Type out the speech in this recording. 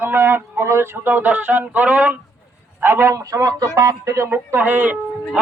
বলদেব সুভদ্রা দর্শন করুন এবং সমস্ত পাপ থেকে মুক্ত হয়ে।